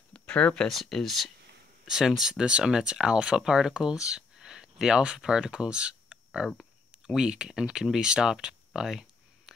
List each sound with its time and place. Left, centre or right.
0.1 s a sound: left
0.7 s speech: centre
1.9 s speech: centre